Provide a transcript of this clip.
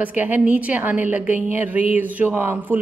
क्या है, नीचे आने लग गई हैं रेज, जो हार्मफुल।